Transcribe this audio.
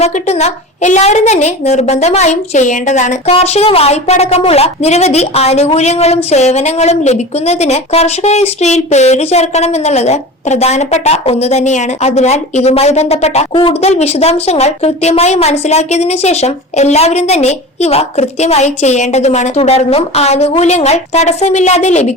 കിട്ടുന്ന എല്ലാവരും തന്നെ നിർബന്ധമായും ചെയ്യേണ്ടതാണ്. കാർഷിക വായ്പ അടക്കമുള്ള നിരവധി ആനുകൂല്യങ്ങളും സേവനങ്ങളും ലഭിക്കുന്നതിന് കർഷക രജിസ്ട്രിയിൽ പേര് ചേർക്കണമെന്നുള്ളത് പ്രധാനപ്പെട്ട ഒന്ന് തന്നെയാണ്. അതിനാൽ ഇതുമായി ബന്ധപ്പെട്ട കൂടുതൽ വിശദാംശങ്ങൾ കൃത്യമായി മനസ്സിലാക്കിയതിനു ശേഷം എല്ലാവരും തന്നെ ഇവ കൃത്യമായി ചെയ്യേണ്ടതുമാണ്. തുടർന്നും ആനുകൂല്യങ്ങൾ തടസ്സമില്ലാതെ.